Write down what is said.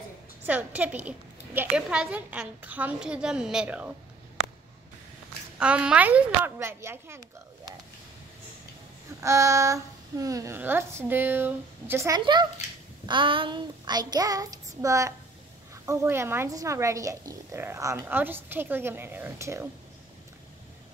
So, Tippy, get your present and come to the middle. Mine is not ready. I can't go yet. Let's do Jacinta? I guess, but oh yeah, mine's is not ready yet either. I'll just take like a minute or two.